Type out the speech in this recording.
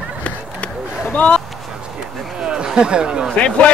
Come on. Same play.